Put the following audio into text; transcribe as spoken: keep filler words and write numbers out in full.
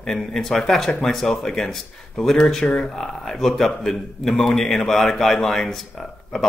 And, and so I fact-checked myself against the literature. Uh, I've looked up the pneumonia antibiotic guidelines uh, about